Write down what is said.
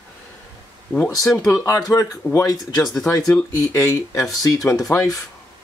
Simple artwork, white, just the title, EAFC 25.